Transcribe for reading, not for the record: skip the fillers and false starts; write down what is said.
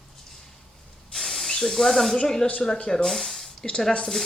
Przygładzam dużą ilością lakieru. Jeszcze raz sobie.